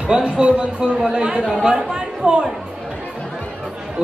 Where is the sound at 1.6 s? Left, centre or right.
Centre.